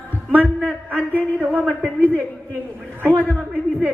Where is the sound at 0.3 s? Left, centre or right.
Right.